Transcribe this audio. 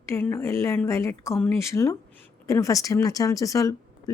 And yellow and violet కాంబినేషన్లో. కానీ first time నా ఛానల్ చూసే వాళ్ళు.